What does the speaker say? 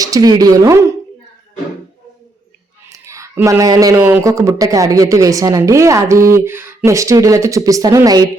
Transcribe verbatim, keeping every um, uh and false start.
Next వీడియోలో మన నేను ఇంకొక బుట్టకి అడిగి అయితే వేసానండి. అది నెక్స్ట్ వీడియోలో అయితే చూపిస్తాను. నైట్.